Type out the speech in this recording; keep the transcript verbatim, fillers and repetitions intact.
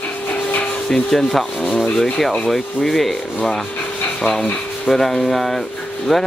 Xin trân trọng giới thiệu với quý vị và, và tôi đang rất.